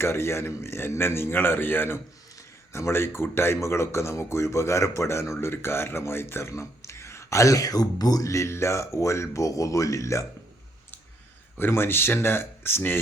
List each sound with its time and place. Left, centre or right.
0.0 s speech: left
11.5 s speech: left